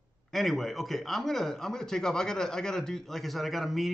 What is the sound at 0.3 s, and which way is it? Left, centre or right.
Speech, centre.